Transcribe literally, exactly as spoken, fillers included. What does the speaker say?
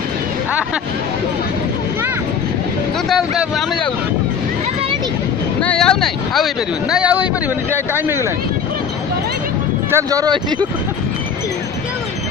ତୁ ତାହେଲେ ଆମେ ଯାଉଛୁ। ନାଇଁ, ଆଉ ନାଇଁ, ଆଉ ହେଇପାରିବନି। ନାଇଁ, ଆଉ ହେଇପାରିବନି, ଟାଇମ୍ ହେଇଗଲାଣି। ଚାଲ, ଜ୍ୱର ହେଇଯିବ।